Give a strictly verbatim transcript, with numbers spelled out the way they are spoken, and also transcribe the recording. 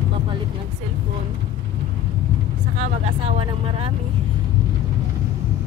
Papalit ng cellphone. Saka mag-asawa ng marami.